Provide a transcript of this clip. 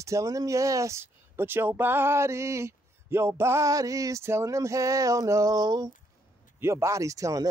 Telling them yes, but your body's telling them hell no. Your body's telling them.